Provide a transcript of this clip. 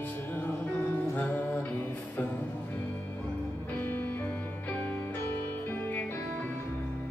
Honey.